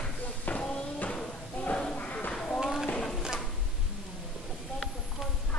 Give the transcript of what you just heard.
Lupeng, lupeng, lupon, lupa. Lupeng, lupon.